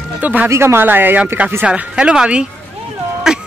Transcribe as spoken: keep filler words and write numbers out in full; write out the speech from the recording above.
तो भाभी का माल आया है यहाँ पे काफी सारा। हेलो भाभी।